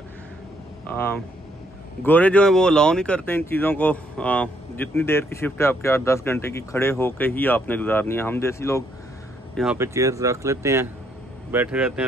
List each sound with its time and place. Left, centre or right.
0.8 s speech: centre
9.6 s speech: centre